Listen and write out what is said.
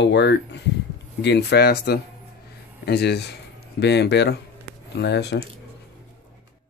Work, getting faster, and just being better than last year.